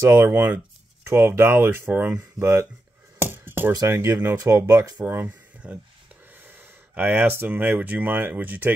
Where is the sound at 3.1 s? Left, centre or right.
Right.